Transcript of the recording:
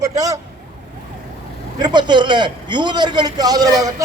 திருப்பத்தூர்ல யூதர்களுக்கு ஆதரவாகத்தான்.